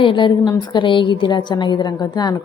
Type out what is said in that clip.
ಎಲ್ಲರಿಗೂ ನಮಸ್ಕಾರ. ಹೇಗಿದ್ದೀರಾ? ಚೆನ್ನಾಗಿದ್ದೀರಾ ಅನ್ಕೊಂತ ನಾನು.